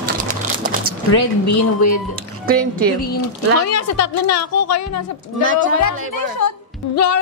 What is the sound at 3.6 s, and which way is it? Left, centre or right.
Speech, left.